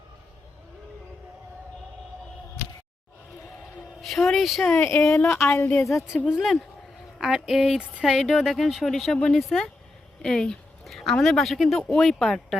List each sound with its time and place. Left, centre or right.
4.0 s a woman's voice: centre
4.8 s a woman's voice: left
6.1 s a woman's voice: centre